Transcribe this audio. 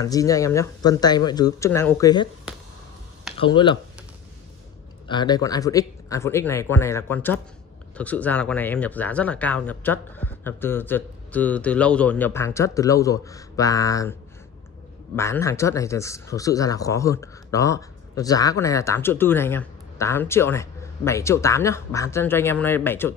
Zin nha anh em nhé, vân tay mọi thứ chức năng ok hết, không lỗi lầm. À, đây còn iPhone X, iPhone X này con này là con chất. Thực sự ra là con này em nhập giá rất là cao, nhập chất, nhập từ lâu rồi, nhập hàng chất từ lâu rồi, và bán hàng chất này thì thực sự ra là khó hơn. Đó, giá con này là 8,4 triệu này anh em, 8 triệu này, 7,8 triệu nhá, bán cho anh em hôm nay 7,8 triệu.